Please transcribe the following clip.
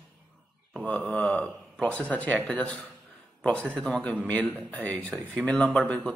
Process আছে। একটা just প্রসেসে তোমাকে মেল, এই sorry, female number বের করতে।